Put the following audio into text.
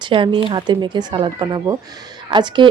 আমি হাতে মেখে সালাদ বানাবো। আজকে।